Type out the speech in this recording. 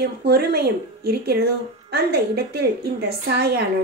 பொறுமையும் இருக்கிறதோ அந்த இடத்தில் இந்த சாயான.